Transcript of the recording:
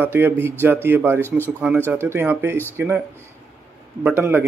हो या भीग जाती है बारिश में सुखाना चाहते हो तो यहाँ पे इसके ना बटन लगे।